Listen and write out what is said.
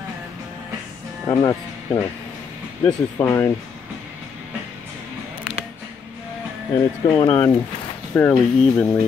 I'm not, you know, this is fine. And it's going on fairly evenly.